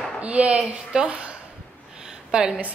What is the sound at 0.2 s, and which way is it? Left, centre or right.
A woman's voice, right.